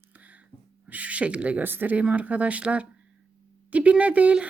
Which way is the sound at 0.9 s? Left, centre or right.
Right.